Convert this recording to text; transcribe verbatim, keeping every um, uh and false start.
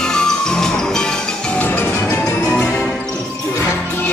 If you're happy.